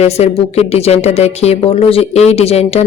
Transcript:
ড্রেসের বুকের ডিজাইনটা দেখিয়ে বলল যে এই ডিজাইনটা।